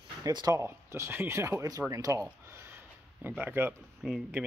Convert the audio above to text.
It's tall, just so you know, it's freaking tall. Back up and give you.